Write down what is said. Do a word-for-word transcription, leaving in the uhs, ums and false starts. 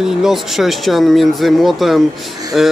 Los chrześcijan między młotem.